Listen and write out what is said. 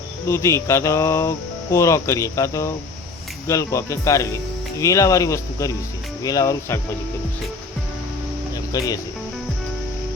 દૂધી કાં તો કોરો કરીએ, કાં તો ગલકો કે કારેલી, વેલાવાળી વસ્તુ કરવી છે, વેલાવાળું શાકભાજી કરવું છે, એમ કરીએ છીએ.